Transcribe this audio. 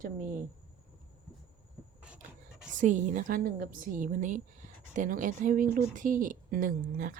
จะมี 4 นะคะ 1 กับ 4 วันนี้ แต่น้องแอดให้วิ่งรูดที่ 1 นะคะ